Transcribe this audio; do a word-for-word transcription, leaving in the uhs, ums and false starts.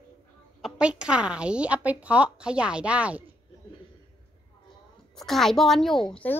เอาไปขายเอาไปเพาะขยายได้ ขายบอลอยู่ซื้อ